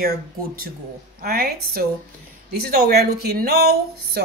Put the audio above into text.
You're good to go. All right, so this is how we are looking now. So